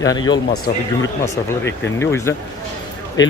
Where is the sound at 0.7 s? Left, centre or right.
Left.